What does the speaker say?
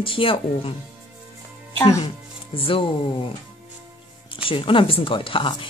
Hier oben. Ja. So. Schön. Und ein bisschen Gold. Haha.